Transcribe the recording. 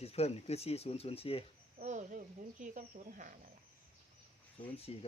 ที่เพิ่มนี่คือ4004 เออ04กับ05นั่นล่ะ 04